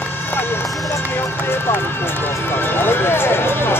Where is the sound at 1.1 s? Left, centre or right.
Left.